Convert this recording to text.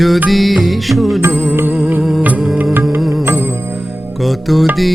যদি শোনো কতদিন।